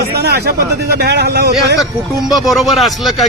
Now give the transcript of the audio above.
असताना अशा पद्धतीचा भ्याड हल्ला होतोय. हे आता कुटुंब बरोबर असलं काय?